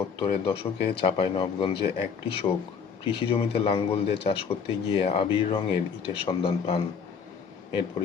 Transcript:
৭০-এর দশকে চাঁপাইনবাবগঞ্জে এক কৃষক কৃষিজমিতে লাঙ্গল দিয়ে চাষ করতে গিয়ে আবির রঙের ইটের সন্ধান পান। এরপর।